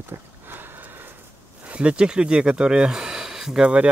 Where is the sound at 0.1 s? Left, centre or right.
Right.